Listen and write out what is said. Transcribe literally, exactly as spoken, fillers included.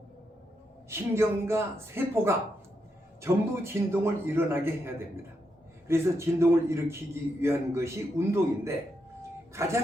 신경과 세포가 전부 진동을 일어나게 해야 됩니다. 그래서 진동을 일으키기 위한 것이 운동인데 가장